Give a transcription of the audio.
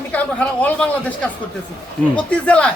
আমরা অল বাংলাদেশ কাজ করতেছি, প্রতি জেলায়।